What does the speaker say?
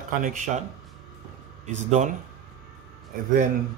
Connection is done. Then